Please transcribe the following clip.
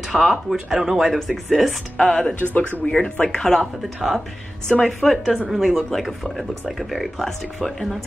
Top, which I don't know why those exist, that just looks weird. It's like cut off at the top. So my foot doesn't really look like a foot. It looks like a very plastic foot, and that's